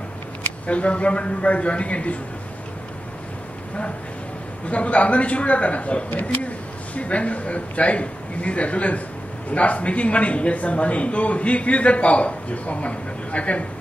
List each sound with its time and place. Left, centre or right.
0.7 s speech: left
4.6 s speech: left